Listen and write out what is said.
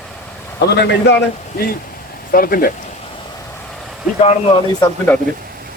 അതുപോലെ തന്നെ ഇതാണ് ഈ സ്ഥലത്തിന്റെ, ഈ കാണുന്നതാണ് ഈ സ്ഥലത്തിന്റെ അതിര്.